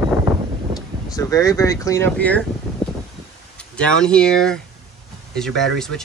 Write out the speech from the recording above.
So very, very clean up here. Down here is your battery switch.